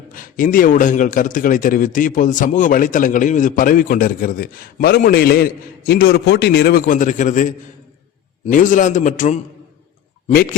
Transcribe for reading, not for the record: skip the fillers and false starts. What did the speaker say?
இந்திய ஊடகங்கள் கருத்துக்களை தெரிவித்து இப்போது சமூக வலைத்தளங்களில் இது பரவி கொண்டிருக்கிறது. மறுமுனையிலே இன்று ஒரு போட்டி நிறைவுக்கு வந்திருக்கிறது. நியூசிலாந்து மற்றும் மேற்கு.